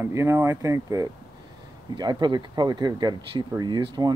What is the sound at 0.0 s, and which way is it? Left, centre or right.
Speech, centre.